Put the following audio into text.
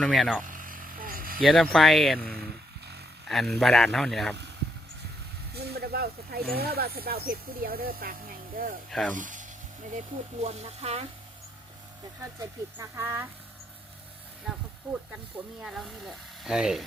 เนาะแม่เนาะ ใช่ เหลือแต่ไฟ อันบาดาลเท่านี้นะครับ มันบ่ได้เบ้าสะไพเด้อเบ้าสะเบ้าเผ็ดผู้เดียวเด้อปากไงเด้อ ครับ ไม่ได้พูดรวมนะคะ แต่เข้าใจผิดนะคะ เราก็พูดกันผัวเมียเรานี่แหละ ใช่